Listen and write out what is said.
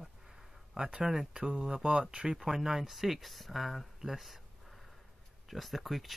I turn it to about 3.96, and let's just a quick